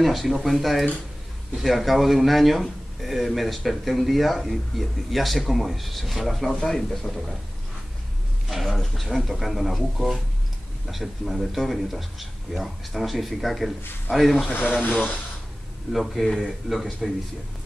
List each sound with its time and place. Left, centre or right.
0.0 s speech: centre
8.5 s speech: centre
14.5 s speech: left
15.9 s speech: centre